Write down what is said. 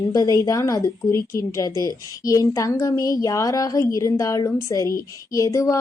என்பதை தான் அது குறிக்கின்றது. என் தங்கமே, யாராக இருந்தாலும் சரி, எதுவாக.